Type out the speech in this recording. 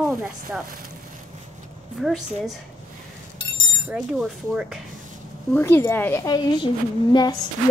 All messed up. Versus regular fork. Look at that. It is just messed.